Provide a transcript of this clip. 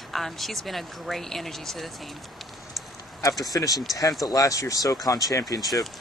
She's been a great energy to the team. After finishing 10th at last year's SoCon Championship,